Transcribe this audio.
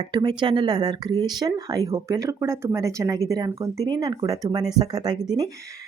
To my channel RR Creation. I hope ಎಲ್ಲರೂ ಕೂಡ ತುಂಬಾ ಚೆನ್ನಾಗಿದ್ದೀರಾ ಅನ್ಕೊತೀನಿ. ನಾನು ಕೂಡ ತುಂಬಾ ಸಖತ್ತಾಗಿದ್ದೀನಿ.